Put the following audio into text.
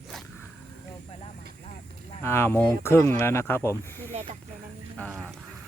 5 โมงครึ่งแล้วนะครับผม นี่แหละจ้ะเลยนะนี่ อ่า